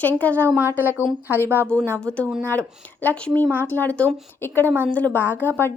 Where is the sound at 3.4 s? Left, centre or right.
Right.